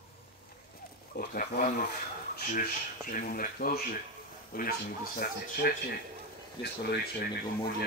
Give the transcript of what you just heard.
Od kapłanów krzyż przejmą lektorzy, poniosą go do stacji trzeciej, gdzie z kolei przejmie go młodzież.